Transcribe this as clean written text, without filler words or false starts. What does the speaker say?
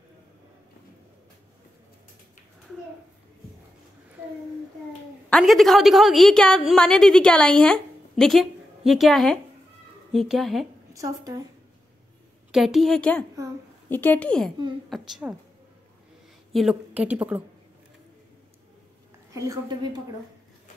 अनिका दिखाओ दिखाओ, ये क्या मान्या दीदी क्या लाई है? देखिए ये क्या है, ये क्या है? सॉफ्ट है। कैटी है क्या? हाँ। ये कैटी है। अच्छा ये लो कैटी पकड़ो। हेलीकॉप्टर भी पकड़ो।